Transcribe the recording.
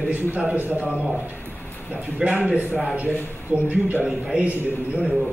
Il risultato è stata la morte, la più grande strage compiuta nei paesi dell'Unione Europea.